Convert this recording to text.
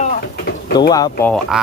Tuv pom.